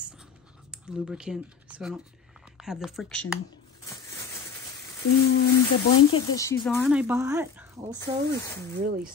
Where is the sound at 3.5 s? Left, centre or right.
Centre.